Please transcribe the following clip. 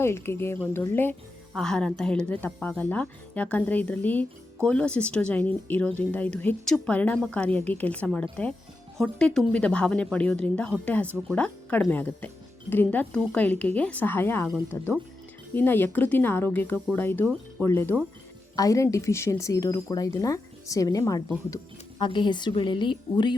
ಇಳಿಕೆಗೆ ಒಂದೊಳ್ಳೆ ಆಹಾರ ಅಂತ ಹೇಳಿದ್ರೆ ತಪ್ಪಾಗಲ್ಲ. ಯಾಕಂದರೆ ಇದರಲ್ಲಿ ಕೋಲೋಸಿಸ್ಟೋಜೈನಿನ್ ಇರೋದ್ರಿಂದ ಇದು ಹೆಚ್ಚು ಪರಿಣಾಮಕಾರಿಯಾಗಿ ಕೆಲಸ ಮಾಡುತ್ತೆ. ಹೊಟ್ಟೆ ತುಂಬಿದ ಭಾವನೆ ಪಡೆಯೋದ್ರಿಂದ ಹೊಟ್ಟೆ ಹಸಿವು ಕೂಡ ಕಡಿಮೆ ಆಗುತ್ತೆ. ಇದರಿಂದ ತೂಕ ಇಳಿಕೆಗೆ ಸಹಾಯ ಆಗುವಂಥದ್ದು. ಇನ್ನು ಯಕೃತ್ತಿನ ಆರೋಗ್ಯಕ್ಕೂ ಕೂಡ ಇದು ಒಳ್ಳೆಯದು. ಐರನ್ ಡಿಫಿಷಿಯನ್ಸಿ ಇರೋರು ಕೂಡ ಇದನ್ನು ಸೇವನೆ ಮಾಡಬಹುದು. ಹಾಗೆ ಹೆಸರುಬೇಳೆಯಲ್ಲಿ ಉರಿ.